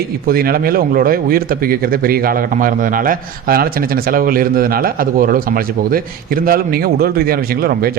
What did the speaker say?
இப்போதைய நிலைமையில் உங்களோட உயிர் தப்பிக்க வைக்கிறதே பெரிய காலகட்டமாக இருந்ததுனால, அதனால் சின்ன சின்ன செலவுகள் இருந்ததுனால அதுக்கு ஓரளவு சமாளித்து போகுது. இருந்தாலும் நீங்கள் உடல் ரீதியான விஷயங்களை ரொம்ப